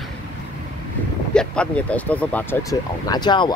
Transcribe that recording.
Jak padnie też, to zobaczę, czy ona działa.